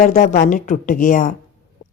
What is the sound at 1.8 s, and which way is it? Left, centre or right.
Music, left.